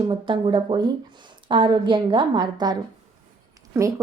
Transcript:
మొత్తం కూడా పోయి ఆరోగ్యంగా మారుతారు. మీకు.